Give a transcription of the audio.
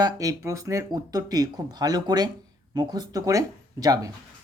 এই প্রশ্নের উত্তরটি খুব ভালো করে মুখস্থ করে যাবে।